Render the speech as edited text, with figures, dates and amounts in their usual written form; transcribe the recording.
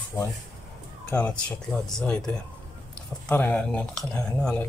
عفوا كانت شتلات زايدة، فاضطرينا أن ننقلها هنا.